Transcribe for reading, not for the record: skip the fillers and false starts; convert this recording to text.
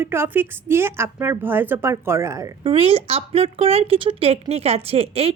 Topics দিয়ে আপনার voice over করার। রিল আপলোড করার কিছু টেকনিক আছে, এই।